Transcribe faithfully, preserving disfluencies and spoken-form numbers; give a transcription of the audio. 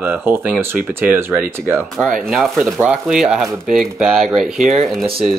The whole thing of sweet potatoes ready to go. All right, now for the broccoli, I have a big bag right here, and this is